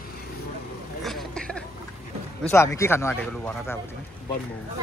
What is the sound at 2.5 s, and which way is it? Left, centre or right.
Speech, centre.